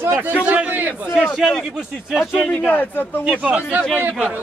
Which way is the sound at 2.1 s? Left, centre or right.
Centre.